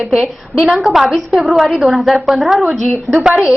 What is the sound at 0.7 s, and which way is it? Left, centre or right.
A woman's voice, centre.